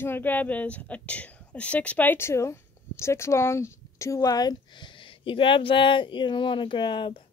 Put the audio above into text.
You want to grab is a 6 by 2, 6 long, 2 wide. You grab that. You're going to want to grab